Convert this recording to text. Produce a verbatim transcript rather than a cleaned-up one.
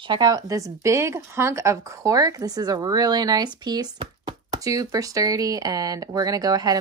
Check out this big hunk of cork. This is a really nice piece, super sturdy, and we're gonna go ahead and